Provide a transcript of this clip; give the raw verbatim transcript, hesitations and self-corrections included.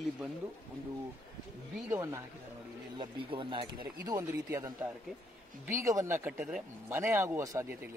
ಇಲ್ಲಿ ಬಂದು ಒಂದು ಬೀಗವನ್ನ ಹಾಕಿದ್ದಾರೆ ನೋಡಿ, ಇಲ್ಲಿ ಎಲ್ಲ ಬೀಗವನ್ನ ಹಾಕಿದ್ದಾರೆ. ಇದು ಒಂದು ರೀತಿಯಾದಂತಹ ಹರಕೆ. ಬೀಗವನ್ನ ಕಟ್ಟಿದ್ರೆ ಮನೆ ಆಗುವ ಸಾಧ್ಯತೆಗಳು.